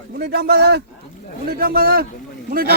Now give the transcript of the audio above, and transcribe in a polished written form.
350 350 350.